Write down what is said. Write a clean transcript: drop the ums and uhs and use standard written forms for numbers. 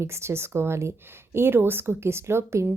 Mix చేసుకోవాలి. ఈ rose కుకీస్లో పిండి.